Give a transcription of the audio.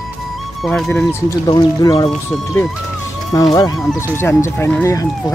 पोखरातिर निस्किन्छु, दुलौडा बस्छु एकचोटि मामा घर। अनि त्यसपछि हामी चाहिँ फाइनली।